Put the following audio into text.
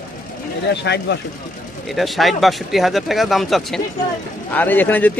এটা 60-62। এটা 60-62 হাজার টাকা দাম চাচ্ছেন। আর এখানে যে